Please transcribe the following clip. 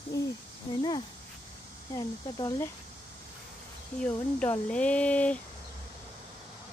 होइन, हेर्नु त डल्ले, यो हो नि डल्ले।